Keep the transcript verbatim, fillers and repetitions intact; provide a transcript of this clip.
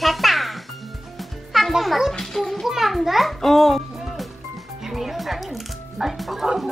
됐다. 나 꽃 궁금한데? 어.